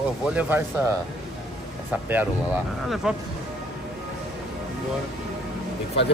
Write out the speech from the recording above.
Eu vou levar essa pérola lá. Ah, levar. Bora. Tem que fazer.